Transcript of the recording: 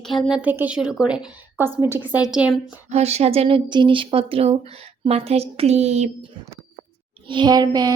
খেলনা থেকে শুরু করে কসমেটিক্স আইটেম, ঘর সাজানোর জিনিসপত্র, মাথায় clip, hair band.